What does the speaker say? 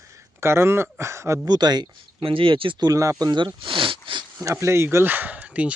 कारण अद्भुत आहे. म्हणजे याचीच तुलना आपण जर आपल्या ईगल 300.